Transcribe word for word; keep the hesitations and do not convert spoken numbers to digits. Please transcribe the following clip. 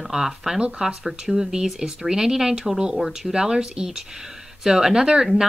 Off. Final cost for two of these is three ninety-nine total, or two dollars each. So another